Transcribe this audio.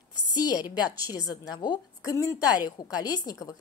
Все, ребят, через одного в комментариях у Колесниковых.